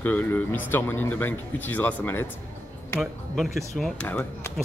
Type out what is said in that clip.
Que le Mr. Money in the Bank utilisera sa mallette? Ouais, bonne question. Ah ouais. On